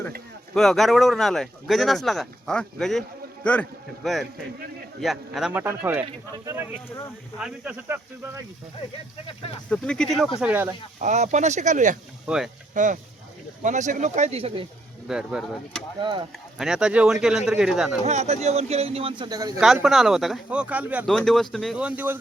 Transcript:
गारवडवरून आलाय. गजे नसला का? हा. गजे. तर. बर, या आता मटण खाऊया. तर तुम्ही किती लोक सगळे आलाय? 50 आलो या. होय. हा, 50 लोक काय ती सगळे. बर बर बर. आणि आता जेवण केल्यानंतर घरी जाणार? हा, आता जेवण केलं, निवांत संध्याकाळी. काल पण आला होता का? हो, काल बी आलो. 2 दिवस तुम्ही? 2 दिवस.